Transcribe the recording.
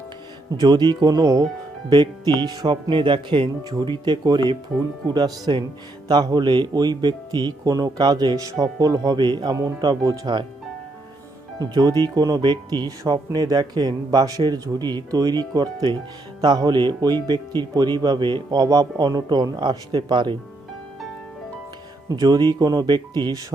যদি কোনো ব্যক্তি স্বপ্নে দেখেন ঝুড়িতে করে ফুল কুড়াচ্ছেন, তাহলে ওই ব্যক্তি কোনো কাজে সফল হবে এমনটা বোঝায়। যদি কোনো ব্যক্তি স্বপ্নে দেখেন বাঁশের ঝুড়ি তৈরি করতে, তাহলে ওই ব্যক্তির পরিবারে অভাব অনটন আসতে পারে। যদি কোনো ব্যক্তি।